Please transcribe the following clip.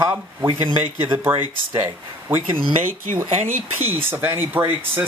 Hub, we can make you the brake stay. We can make you any piece of any brake system.